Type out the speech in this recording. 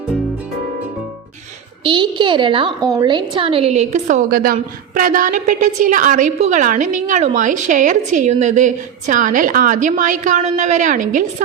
ഈ കേരള ഓൺലൈൻ ചാനലിലേക്ക് സ്വാഗതം. പ്രധാനപ്പെട്ട ചില അറിയിപ്പുകളാണ് നിങ്ങളുമായി ഷെയർ ചെയ്യുന്നത്. ചാനൽ ആദ്യമായി കാണുന്നവരാണെങ്കിൽ